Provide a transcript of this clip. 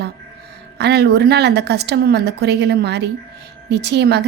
ஆனால் ஒரு நாள் அந்த கஷ்டமும் அந்த குறைகளும் மாறி நிச்சயமாக.